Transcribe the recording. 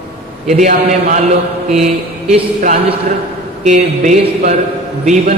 यदि आपने मान लो कि इस ट्रांजिस्टर के बेस पर V1